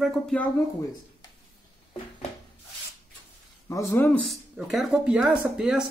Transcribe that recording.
Vai copiar alguma coisa. Eu quero copiar essa peça.